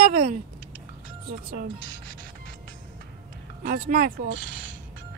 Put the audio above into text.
7. So that's my fault.